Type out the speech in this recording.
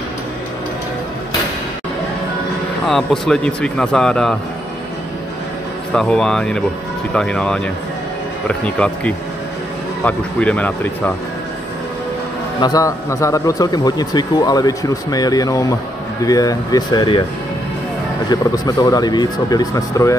A poslední cvik na záda, stahování nebo přitahy na laně, vrchní kladky. Pak už půjdeme na tricák. Na záda bylo celkem hodně cviků, ale většinu jsme jeli jenom dvě série. Takže proto jsme toho dali víc, objeli jsme stroje.